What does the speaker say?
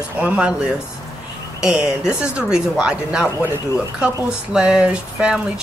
On my list, and this is the reason why I did not want to do a couple slash family.